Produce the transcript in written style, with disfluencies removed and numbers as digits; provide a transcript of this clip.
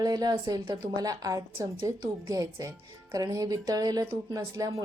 असेल तर तुम्हाला 8 चमचे तूप घ्यायचं आहे, कारण हे वितळलेलं तूप नसल्यामुळे.